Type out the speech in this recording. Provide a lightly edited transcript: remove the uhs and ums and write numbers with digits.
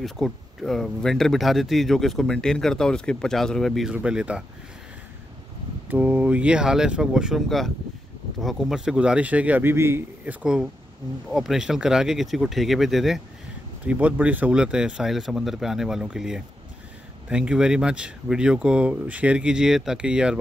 इसको वेंडर बिठा देती जो कि इसको मेंटेन करता और इसके 50 रुपये 20 रुपये लेता। तो ये हाल है इस वक्त वॉशरूम का। तो हुकूमत से गुजारिश है कि अभी भी इसको ऑपरेशनल करा के किसी को ठेके पे दे दें, तो ये बहुत बड़ी सहूलत है साहिल समंदर पे आने वालों के लिए। Thank you very much. Video को शेयर कीजिए ताकि ये।